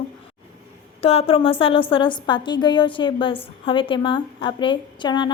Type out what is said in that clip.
તો આપણો મસાલો સરસ પાકી ગયો છે. બસ હવે તેમાં આપણે ચણાના